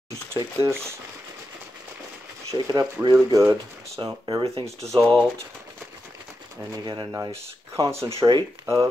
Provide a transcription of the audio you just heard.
Just take this, shake it up really good so everything's dissolved, and you get a nice concentrate of